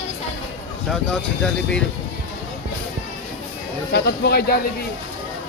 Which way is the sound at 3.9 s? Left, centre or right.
Left.